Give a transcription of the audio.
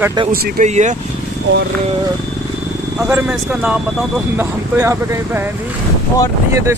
Cut है उसी पे ही है। और अगर मैं इसका नाम बताऊं तो नाम तो यहाँ पे कहीं पे है नहीं। और ये देख।